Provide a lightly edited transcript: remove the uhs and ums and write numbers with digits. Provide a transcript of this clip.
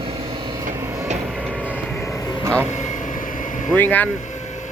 เอา ลุยงาน